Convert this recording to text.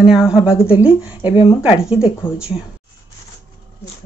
ହେବାକୁ ଦେଲି। ଏବେ ମୁଁ କାଢ଼ିକି ଦେଖାଉଛି।